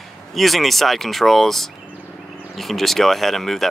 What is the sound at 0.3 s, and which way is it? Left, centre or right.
Speech, centre.